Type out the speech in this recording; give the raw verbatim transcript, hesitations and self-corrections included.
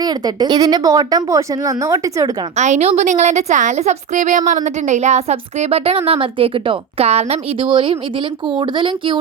എടുത്തിട്ട് ഇതിന്റെ ബോട്ടം പോർഷനിൽ ഒന്ന് ഒട്ടിച്ചു കൊടുക്കണം. അതിനു മുമ്പ് നിങ്ങൾ എന്റെ ചാനൽ സബ്സ്ക്രൈബ് ചെയ്യാൻ മറന്നിട്ടുണ്ടെങ്കിൽ ആ സബ്സ്ക്രൈബ് ബട്ടൺ ഒന്ന് അമർത്തിയേക്കിട്ടോ. കാരണം ഇതുപോലെയും ഇതിലും കൂടുതലും ക്യൂട്ട്.